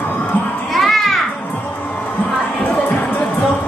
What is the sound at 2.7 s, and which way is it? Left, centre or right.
Music, left.